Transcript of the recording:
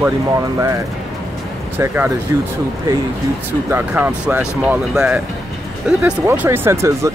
Buddy Marlon Ladd. Check out his YouTube page, youtube.com/marlonladd. Look at this, the World Trade Center is